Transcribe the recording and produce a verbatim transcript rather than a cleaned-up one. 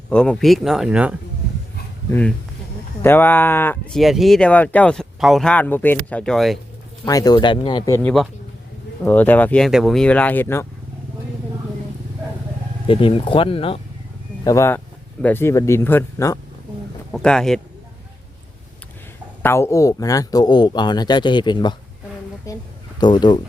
โอ้หมักพริกเนาะนี่เนาะ อืม แต่ว่าเสียที่แต่ว่าเจ้าเผาถ่านบ่เป็นสาวจอย ไม่ตัวใดมันใหญ่เป็นอยู่บ่ เออแต่ว่าเพียงแต่บ่มีเวลาเฮ็ดเนาะ เฮ็ดนี่มันควันเนาะ แต่ว่าแบบที่บัดดินเพิ่นเนาะ บ่กล้าเฮ็ด เตาโอบนะตัวโอบเอานะเจ้าจะเฮ็ดเป็นบ่ ตอนนั้นบ่เป็น ตัวตัว